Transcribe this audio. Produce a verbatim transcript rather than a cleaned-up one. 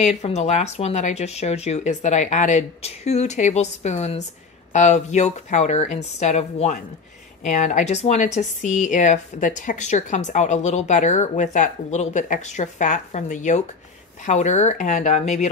From the last one that I just showed you is that I added two tablespoons of yolk powder instead of one. And I just wanted to see if the texture comes out a little better with that little bit extra fat from the yolk powder, and uh, maybe it'll